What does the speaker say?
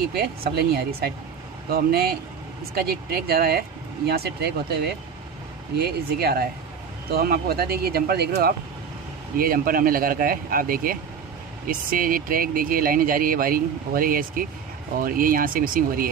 पे सप्लाई नहीं आ रही साइड। तो हमने इसका जो ट्रैक जा रहा है, यहाँ से ट्रैक होते हुए ये इस जगह आ रहा है। तो हम आपको बता दें कि ये जंपर देख रहे हो आप, ये जंपर हमने लगा रखा है। आप देखिए इससे ये ट्रैक देखिए लाइनें जा रही है, वायरिंग हो रही है इसकी, और ये यहाँ से मिसिंग हो रही है।